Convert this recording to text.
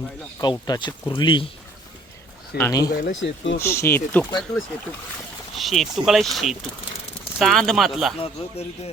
कवटाची कुर्ली आणि शेतूक, शेतूकाला शेतूक चांद मातला.